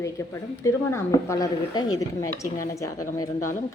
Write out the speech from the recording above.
வைக்கப்படும். திருமண அமைப்பாளர்கிட்ட இதுக்கு மேட்சிங்கான ஜாதகம் இருந்தாலும்.